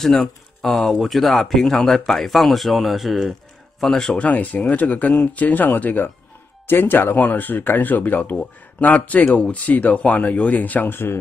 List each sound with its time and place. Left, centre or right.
0.0 s speech: centre
4.2 s speech: left